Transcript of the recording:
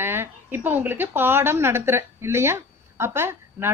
இப்போ உங்களுக்கு பாடம் நடத்துறேன் இல்லையா? அப்ப.